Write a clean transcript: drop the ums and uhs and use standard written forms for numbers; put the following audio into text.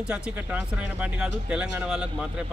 నుంచి వచ్చి ఇక్కడ ట్రాన్స్ఫర్ అయిన బండి కాదు, తెలంగాణ వాళ్ళకి మాత్రమే.